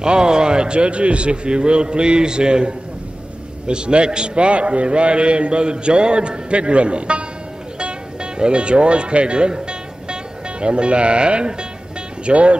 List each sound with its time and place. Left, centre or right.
0.0 s a man's voice: right
4.5 s a man's voice: right
7.8 s music: right
10.6 s a man's voice: right